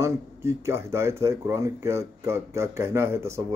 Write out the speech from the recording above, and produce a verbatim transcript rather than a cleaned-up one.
की क्या हिदायत है, कुरान क्या का क्या कहना है तसव्वुर।